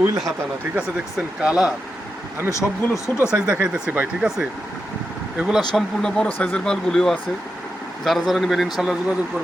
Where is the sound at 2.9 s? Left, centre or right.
Left.